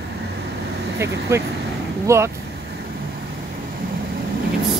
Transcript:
We'll take a quick look. You can